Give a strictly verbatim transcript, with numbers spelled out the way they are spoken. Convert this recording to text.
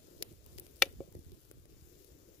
(no speech)